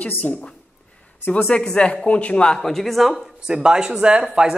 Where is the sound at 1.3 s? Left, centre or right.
Centre.